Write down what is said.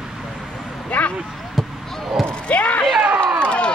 Ja! Ja!